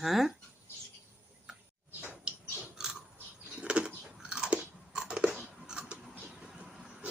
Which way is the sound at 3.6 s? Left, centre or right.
Centre.